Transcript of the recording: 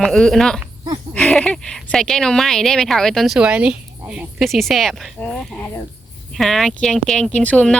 มังอึเนาะ ใส่แกงหน่อไม้ได้ไหมเฒ่าไอ้ต้นสวยนี่ คือสีแซ่บ เออหาแล้ว หาเคียงแกงกินซุ่มเนาะ.